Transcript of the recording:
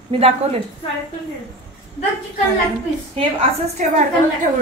मी दाखवले. Chicken leg piece. हे असंच ठेव, बाहेर ठेवू.